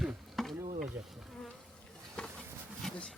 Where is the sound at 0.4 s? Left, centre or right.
Centre.